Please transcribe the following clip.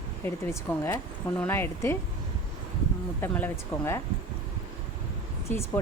எடுத்து வச்சுக்கோங்க. ஒன்று ஒன்றா எடுத்து முட்டை மேலே வச்சுக்கோங்க. சீஸ்.